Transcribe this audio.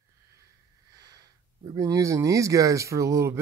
We've been using these guys for a little bit.